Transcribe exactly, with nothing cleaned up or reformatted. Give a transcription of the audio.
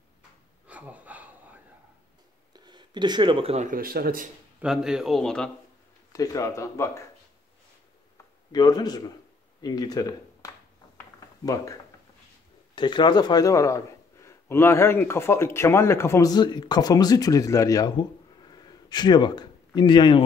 Allah Allah ya. Bir de şöyle bakın arkadaşlar, hadi. Ben e, olmadan tekrardan bak. Gördünüz mü? İngiltere. Bak. Tekrarda fayda var abi. Bunlar her gün kafa, Kemal'le kafamızı kafamızı ütülediler yahu. Şuraya bak. Indian.